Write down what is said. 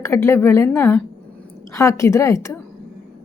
ಕಡಲೆಬೇಳೆನ ಹಾಕಿದರೆ ಆಯಿತು.